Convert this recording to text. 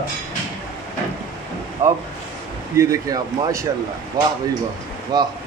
अब ये देखें आप, माशाअल्लाह, वाह भाई वाह वाह।